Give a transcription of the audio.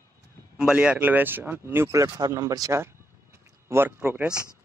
Ballia railway station, new platform number 4, work progress.